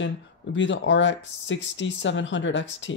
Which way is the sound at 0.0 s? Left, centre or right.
Left.